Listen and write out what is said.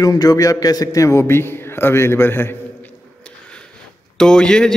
Room जो भी आप कह सकते हैं वो भी अवेलेबल है। तो ये है जी।